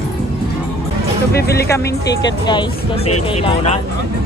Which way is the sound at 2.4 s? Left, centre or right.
Centre.